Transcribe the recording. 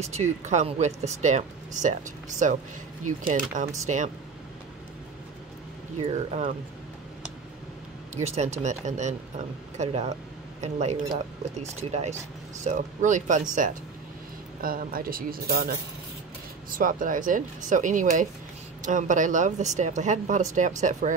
Two come with the stamp set, so you can stamp your sentiment and then cut it out and layer it up with these two dies. So really fun set. I just used it on a swap that I was in. So anyway, but I love the stamps. I hadn't bought a stamp set forever.